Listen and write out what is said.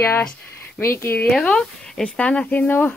Miki y Diego están haciendo